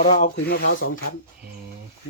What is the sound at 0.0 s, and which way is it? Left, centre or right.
Speech, centre.